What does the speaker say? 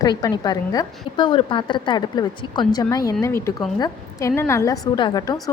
Try பண்ணி பாருங்கள். இப்போ ஒரு பாத்திரத்தை அடுப்பில் வச்சு கொஞ்சமாக எண்ணெய் விட்டுக்கோங்க. எண்ணெய் நல்லா சூடாகட்டும்.